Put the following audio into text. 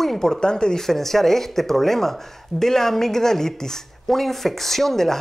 Muy importante diferenciar este problema de la amigdalitis, una infección de las